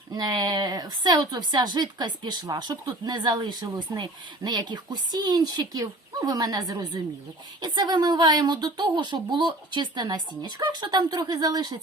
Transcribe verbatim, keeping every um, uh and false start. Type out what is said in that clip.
е, все ото, вся жидкость пішла, щоб тут не залишилось ні, ніяких кусінчиків. Ну, ви мене зрозуміли. І це вимиваємо до того, щоб було чисте насіннячко. Якщо там трохи залишиться,